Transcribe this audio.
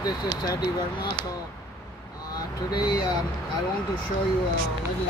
This is Eddie Verma. So today I want to show you a little